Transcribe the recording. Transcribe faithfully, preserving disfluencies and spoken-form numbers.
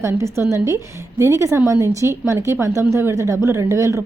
కనిపిస్తుందండి. దీనికి సంబంధించి మనకి పంతొమ్మిదో విడత డబ్బులు రెండు వేల.